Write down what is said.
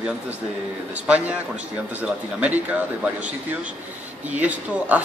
Estudiantes de España, con estudiantes de Latinoamérica, de varios sitios, y esto